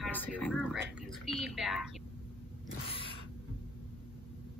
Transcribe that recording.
How to do a rubric, use feedback.